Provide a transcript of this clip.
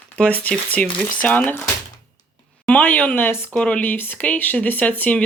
Пластівців вівсяних. Майонез королівський 67.